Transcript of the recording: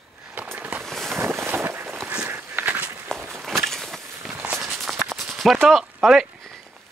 Muerto, vale.